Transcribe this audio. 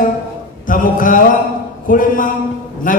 Ta mũkawa, kũrĩma na.